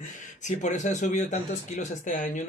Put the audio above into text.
Sí, por eso he subido tantos kilos este año.